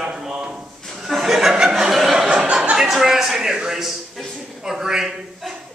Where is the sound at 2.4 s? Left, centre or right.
Centre.